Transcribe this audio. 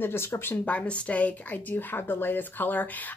The description by mistake. I do have the latest color.